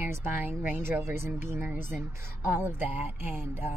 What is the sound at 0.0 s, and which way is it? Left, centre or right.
Speech, right.